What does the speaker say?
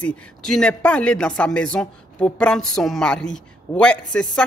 Tu n'es pas allé dans sa maison pour prendre son mari. Ouais, c'est ça.